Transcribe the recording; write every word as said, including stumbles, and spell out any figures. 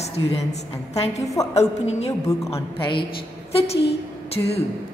Students, and thank you for opening your book on page thirty-two.